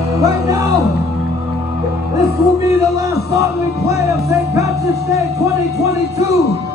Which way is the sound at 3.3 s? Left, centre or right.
Centre.